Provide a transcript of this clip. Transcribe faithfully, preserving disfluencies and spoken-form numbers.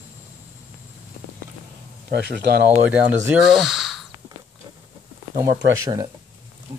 Pressure's gone all the way down to zero. No more pressure in it.